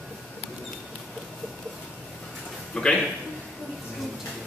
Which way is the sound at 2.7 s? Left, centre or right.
Centre.